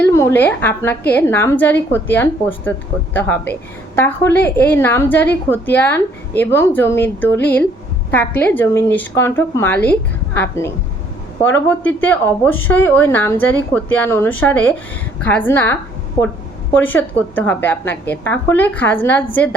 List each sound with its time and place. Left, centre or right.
0.0 s a woman's voice: centre